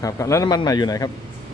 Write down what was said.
ครับแล้วน้ำมันใหม่อยู่ไหนครับ